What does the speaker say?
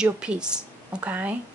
Your peace, okay?